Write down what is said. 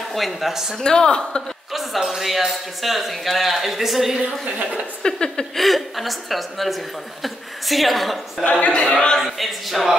Cuentas. No. Cosas aburridas que solo se encarga el tesorero de la casa. A nosotros no nos importa. Sigamos. Acá tenemos el sillón.